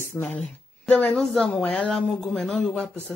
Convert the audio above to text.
Smiling. Dẹmwẹ ne uzọmọ wa ya la mu gu mẹ ne ọ vbe wa Princess.